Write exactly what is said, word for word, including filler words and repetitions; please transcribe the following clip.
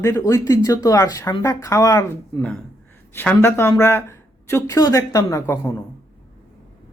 ঐতিহ্য তো আর সান্ডা খাওয়ার না, সান্ডা তো আমরা চোখেও দেখতাম না কখনো।